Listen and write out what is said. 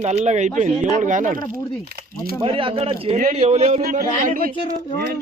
నల్లగా అయిపోయింది. ఎవడు కానాడు. మరి అక్కడ చేనులు ఎవరు ఉన్నారు? వచ్చారు.